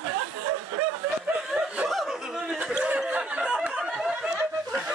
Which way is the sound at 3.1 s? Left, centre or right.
Centre.